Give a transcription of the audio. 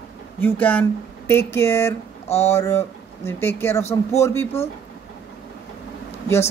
You can take care of some poor people. Your